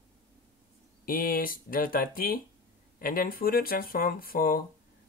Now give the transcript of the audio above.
is delta t, and then Fourier transform for